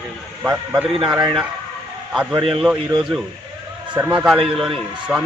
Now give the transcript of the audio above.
బద్రీనారాయణ ఆధ్వర్యంలో ఈరోజు శర్మ కాలేజీలోని స్వామి.